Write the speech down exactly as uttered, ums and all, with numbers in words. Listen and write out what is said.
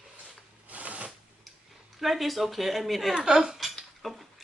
Like this, okay. I mean, I,